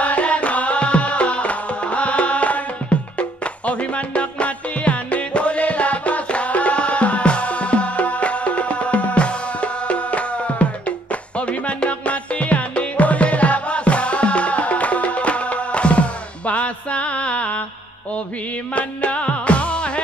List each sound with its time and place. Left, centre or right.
0.0 s music: left
18.8 s music: left